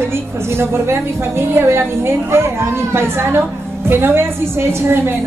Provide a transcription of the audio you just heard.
Disco, sino por ver a mi familia, ver a mi gente, a mis paisanos, que no vea si se echa de menos.